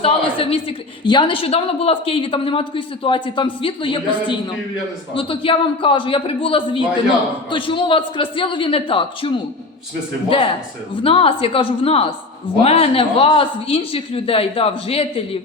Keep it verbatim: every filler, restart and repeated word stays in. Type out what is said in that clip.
Сталося в місті Кри- Я нещодавно була в Києві, там немає такої ситуації, там світло є Ну, я не в постійно. Києві, я не знаю. Ну так я вам кажу, я прибула звідти. Ну, А я вам кажу. то чому у вас в Красилові не так? Чому? В смислі, вас Де? Красилові? В нас, я кажу, в нас. В Вас, мене, нас. вас, в інших людей, да, в жителів.